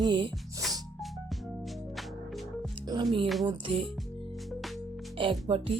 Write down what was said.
নিয়ে আমি এর মধ্যে এক বাটি।